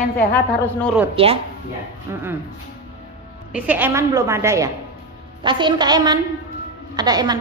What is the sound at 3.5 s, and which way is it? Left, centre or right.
A woman's voice, centre.